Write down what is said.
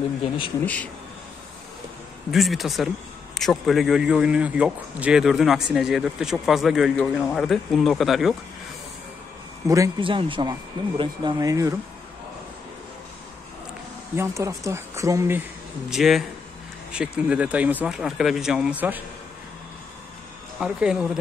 Geniş geniş. Düz bir tasarım. Çok böyle gölge oyunu yok. C4'ün aksine C4'te çok fazla gölge oyunu vardı. Bunda o kadar yok. Bu renk güzelmiş ama. Değil mi? Bu renk ben beğeniyorum. Yan tarafta krom bir C şeklinde detayımız var. Arkada bir camımız var. Arkaya doğru.